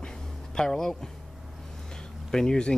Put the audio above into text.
Parallel. Been using